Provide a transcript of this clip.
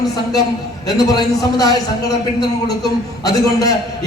സംഘം എന്ന് പറയുന്ന സമുദായ സംഘടന പിന്തുണ കൊടുക്കും. അതുകൊണ്ട്.